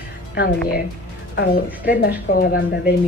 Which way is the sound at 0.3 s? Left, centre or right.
Left.